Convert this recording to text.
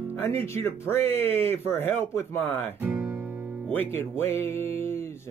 I need you to pray for help with my wicked ways.